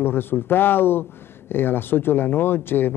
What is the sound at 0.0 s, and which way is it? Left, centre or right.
Speech, left.